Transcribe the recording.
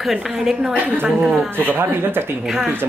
ขินอายเล็กน้อยถึงปานกลาง สุขภาพดีเริ่มจากติ่งหูถึงปีกจ